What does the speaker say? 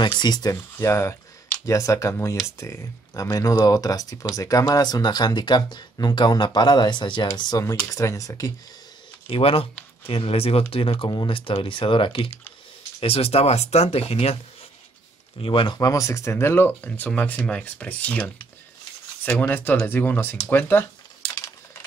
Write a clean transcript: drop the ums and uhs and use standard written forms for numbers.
Existen, ya sacan muy a menudo otros tipos de cámaras, una handicam, nunca una parada, esas ya son muy extrañas aquí. Y bueno, les digo, tiene como un estabilizador aquí. Eso está bastante genial. Y bueno, vamos a extenderlo en su máxima expresión. Según esto les digo unos 50.